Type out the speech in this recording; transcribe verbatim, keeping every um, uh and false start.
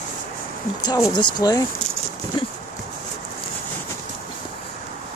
Towel display.